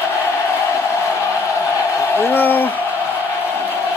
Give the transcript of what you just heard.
You know.